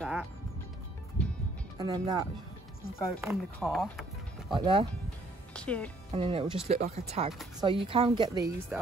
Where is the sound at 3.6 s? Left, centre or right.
Centre.